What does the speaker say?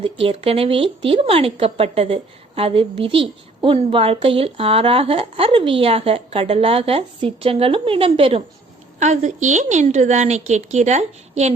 அது ஏற்கனவே தீர்மானிக்கப்பட்டது. அது விதி. உன் வாழ்க்கையில் ஆறாக, அருவியாக, கடலாக சீற்றங்களும் இடம்பெறும். அது ஏன் என்றுதானே கேட்கிறாய்? என்